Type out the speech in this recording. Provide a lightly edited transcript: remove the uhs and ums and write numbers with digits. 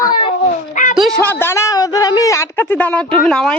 তুই সব দাঁড়া, ওদের আমি আটকাচ্ছি, দাঁড়া একটু নামাই।